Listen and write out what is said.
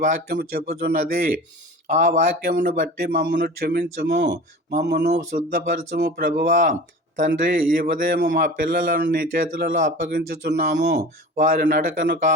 వాక్యము చెప్పుచున్నది. ఆ వాక్యమును బట్టి మమ్మను క్షమించుము, మమ్మను శుద్ధపరచుము ప్రభువా. తండ్రి, ఈ ఉదయము మా పిల్లలను నీ చేతులలో అప్పగించుచున్నాము. వారి నడకను.